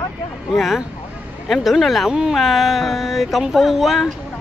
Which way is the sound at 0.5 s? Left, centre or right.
Centre.